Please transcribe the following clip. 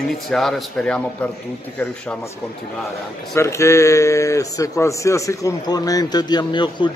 Iniziare, speriamo per tutti che riusciamo a continuare. Anche se... Perché se qualsiasi componente di mio cugino.